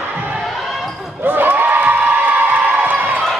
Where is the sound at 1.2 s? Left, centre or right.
Right.